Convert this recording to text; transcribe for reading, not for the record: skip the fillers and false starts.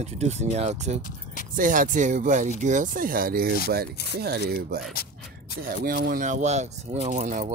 Introducing y'all to. Say hi to everybody, girl. Say hi to everybody. Say hi to everybody. Say hi. We don't want our walks. We don't want our walks.